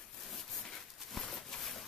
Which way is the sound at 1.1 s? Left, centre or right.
Centre.